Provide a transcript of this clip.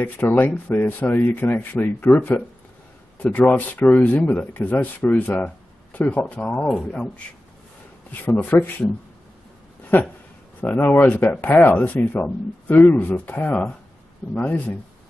Extra length there so you can actually grip it to drive screws in with it, because those screws are too hot to hold. Ouch. Just from the friction. So no worries about power. This thing's got oodles of power. Amazing.